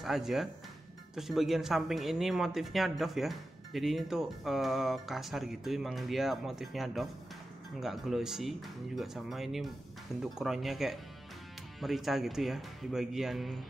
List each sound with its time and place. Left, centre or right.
0.0 s speech: centre